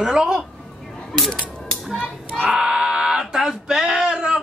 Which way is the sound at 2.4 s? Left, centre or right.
Centre.